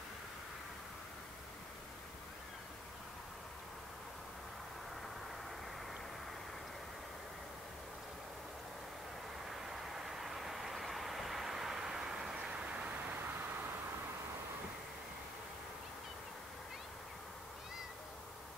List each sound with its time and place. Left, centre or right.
9.5 s vehicle: centre
12.4 s vehicle: right